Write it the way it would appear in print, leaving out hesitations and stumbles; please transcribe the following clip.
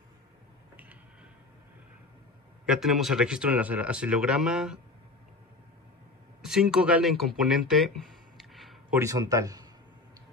Ya tenemos el registro en el acelerograma. 5 GAL en componente horizontal.